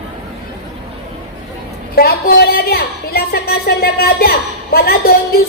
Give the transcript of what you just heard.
ह्या गोळ्या द्या, तिला सकाळ संध्याकाळ द्या. मला 2 दिवस.